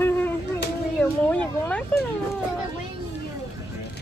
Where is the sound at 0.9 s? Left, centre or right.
Centre.